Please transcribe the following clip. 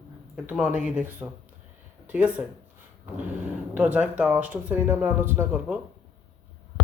তোমরা অনেকেই দেখছো, ঠিক আছে? তো যাক, তা অষ্টম শ্রেণী নিয়ে আমরা আলোচনা করব।